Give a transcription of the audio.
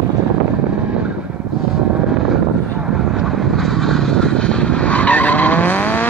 (no speech)